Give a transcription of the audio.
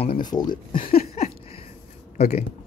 Let me fold it. Okay.